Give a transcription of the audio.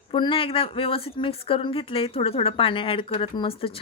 पुन्हा एकदा व्यवस्थित मिक्स करून घेतले, थोडं थोडं पाणी ॲड करत मस्त.